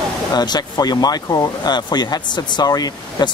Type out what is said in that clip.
Jack for your headset, sorry. There's